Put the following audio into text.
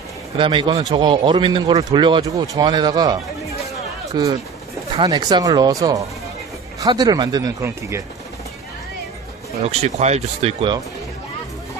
그 다음에 이거는 저거 얼음 있는 거를 돌려가지고 저 안에다가 그 단 액상을 넣어서 hard를 만드는 그런 기계. 역시 과일 주스도 있고요.